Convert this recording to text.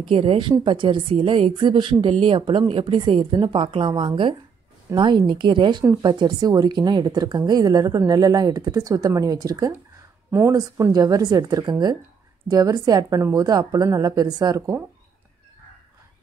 இன்றைக்கி ration பச்சரிசியில் exhibition Delhi அப்பளம் எப்படி செய்கிறதுன்னு பார்க்கலாம் வாங்க. நான் இன்றைக்கி ரேஷன் பச்சரிசி ஒரு கிண்ணம் எடுத்திருக்கேங்க. இதில் இருக்கிற நெல்லெல்லாம் எடுத்துகிட்டு சுத்தம் பண்ணி வச்சுருக்கேன். 3 ஸ்பூன் ஜவ்வரிசி எடுத்திருக்கேங்க. ஜவ்வரிசி ஆட் பண்ணும்போது அப்பளம் நல்லா பெருசாக இருக்கும்.